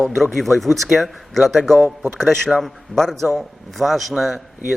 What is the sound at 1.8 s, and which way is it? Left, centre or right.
Speech, right.